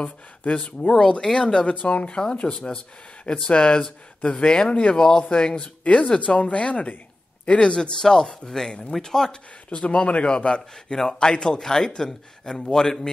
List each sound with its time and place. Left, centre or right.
0.7 s speech: left
1.3 s a man's voice: centre
1.9 s a man's voice: left; by 9.4 s centre
9.7 s a man's voice: left; by 13.1 s centre